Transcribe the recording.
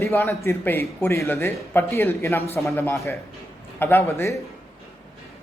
தெளிவான தீர்ப்பை கூறியுள்ளது பட்டியல் இனம் சம்பந்தமாக. அதாவது,